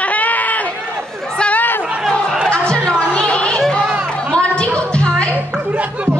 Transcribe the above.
আচ্ছা রনি, মন্টি কোথায়?